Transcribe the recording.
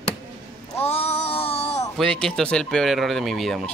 Oh. Puede que esto sea el peor error de mi vida, muchachos.